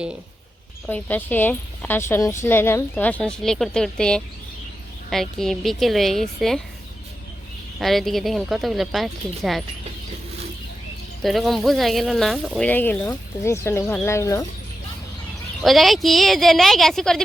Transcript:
ওই পাশে আসন সেলাইলাম, তো আসন সেলাই করতে করতে আর কি বিকেল হয়ে গেছে। আর এদিকে দেখেন কতগুলো পাখির ঝাঁক, তো এরকম বোঝা গেল না, উড়ে গেল। তো জিনিসটা অনেক ভালো লাগলো। ওই জায়গায় কি যে নেয় গাছি করে।